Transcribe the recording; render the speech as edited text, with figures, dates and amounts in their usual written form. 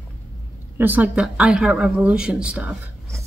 Just like the I Heart Revolution stuff.